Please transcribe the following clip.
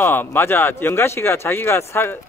맞아. 연가시가 자기가.